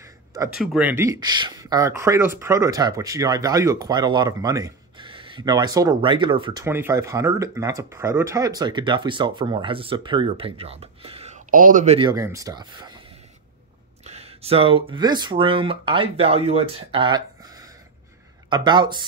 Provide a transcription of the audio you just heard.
2 grand each. Kratos prototype, which, you know, I value it quite a lot of money. You know, I sold a regular for $2,500, and that's a prototype, so I could definitely sell it for more. It has a superior paint job. All the video game stuff. So this room, I value it at about